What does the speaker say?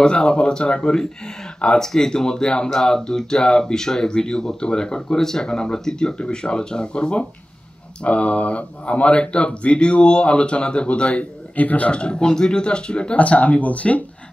আলাপ আলোচনা করি। আজকে ইতিমধ্যে আমরা দুইটা বিষয়ে ভিডিও বক্তব্য রেকর্ড করেছি, এখন আমরা তৃতীয় একটা বিষয় আলোচনা করব। আমার একটা ভিডিও আলোচনাতে বোধহয় এই প্রশ্নটা কোন ভিডিওতে আসছিল এটা? আচ্ছা, আমি বলছি।